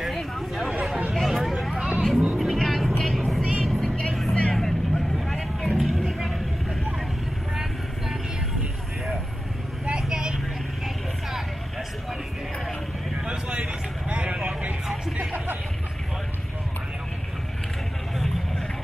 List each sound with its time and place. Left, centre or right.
0.0 s a sound: centre
1.1 s vehicle: centre
1.7 s vehicle: centre
2.3 s music: centre
3.0 s vehicle: centre
4.6 s vehicle: centre
5.8 s vehicle: centre
10.0 s vehicle: centre
13.2 s vehicle: centre